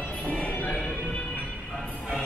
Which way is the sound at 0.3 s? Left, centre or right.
Left.